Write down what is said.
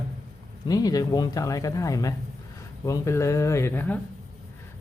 นี่จะวงจะอะไรก็ได้ไหม วงไปเลยนะครับ